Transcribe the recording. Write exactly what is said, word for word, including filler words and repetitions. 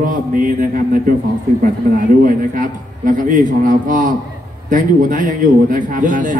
รอบนี้นะครับในช่วงของสิบบัตรธรรมดาด้วยนะครับแล้วเก้าอี้ของเราก็ยังอยู่นะยังอยู่นะครับ เยอะเลย